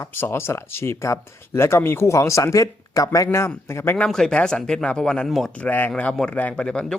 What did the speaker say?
พย์สอสละชีพครับ แล้วก็มีคู่ของสันเพชรกับแมกนัมนะครับแมกนัมเคยแพ้สันเพชรมาเพราะวันนั้นหมดแรงนะครับหมดแรงไปในยก